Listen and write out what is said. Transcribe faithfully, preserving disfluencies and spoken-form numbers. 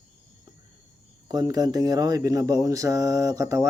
Kuan ka antingero, ibinabaon sa katawan.